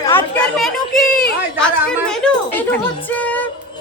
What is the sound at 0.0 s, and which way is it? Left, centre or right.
Chatter, centre.